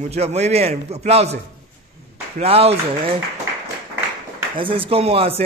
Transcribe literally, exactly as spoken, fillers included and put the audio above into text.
Mucho, muy bien, aplauso. Aplauso, ¿eh? Eso es como hacer.